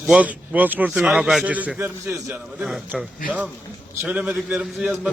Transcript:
Bozkurt'un Sadece habercisi. söylediklerimizi yazacaksın ama, değil mi? Evet, tabii. Tamam mı? Söylemediklerimizi yazma.